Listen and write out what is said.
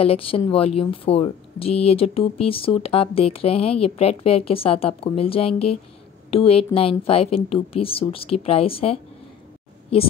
Collection volume 4। जी, ये जो to piece suit आप देख रहे हैं ये प्रेट वेयर के साथ आपको मिल जाएंगे। 2895 इन to piece suits की प्राइस है। ये।